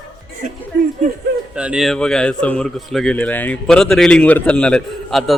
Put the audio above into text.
आणि हे बघा, हे समोर कसलं गेलेलं आहे आणि परत रेलिंगवर चालणार आहेत आता.